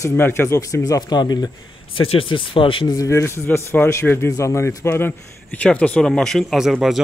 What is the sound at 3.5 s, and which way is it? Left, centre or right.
Speech, left.